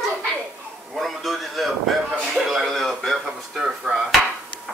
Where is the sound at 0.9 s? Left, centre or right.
Centre.